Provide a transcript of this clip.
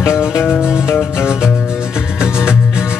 (no speech)